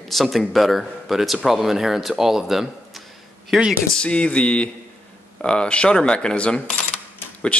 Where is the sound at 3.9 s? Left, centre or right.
Centre.